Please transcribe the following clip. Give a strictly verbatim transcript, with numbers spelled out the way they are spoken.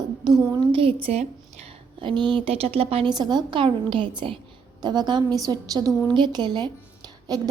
धुवून घ्यायचं आहे आणि त्याच्यातलं पाणी सगळं काढून घ्यायचं आहे. तर बघा, मी स्वच्छ धुवून घेतलेलं आहे. एकदम.